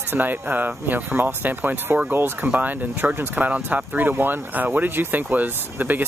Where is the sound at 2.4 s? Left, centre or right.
Right.